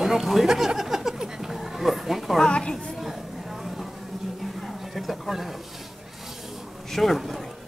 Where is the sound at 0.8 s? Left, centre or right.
Centre.